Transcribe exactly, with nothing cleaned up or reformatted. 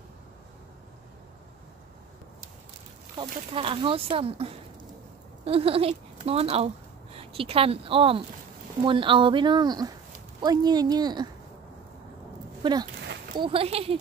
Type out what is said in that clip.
เขาบ่ท่าเฮาซ้ำ เอ้ยนอนเอา ขี้คันอ้อม หมุนเอาพี่น้อง โอ้ยยื้อยื้อ พุ่นน่ะโอ้ย